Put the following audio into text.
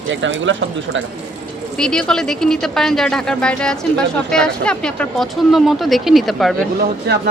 একটা, এগুলো সব 200 টাকা। ভিডিও কলে দেখে নিতে পারেন যারা ঢাকার বাইরে আছেন, বা শপে আসলে আপনি আপনার পছন্দ মতো দেখে নিতে পারবেন। এগুলো হচ্ছে আপনার।